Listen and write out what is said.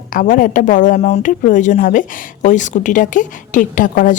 আবার একটা বড় অ্যামাউন্টের প্রয়োজন হবে ওই স্কুটিটাকে ঠিকঠাক করার।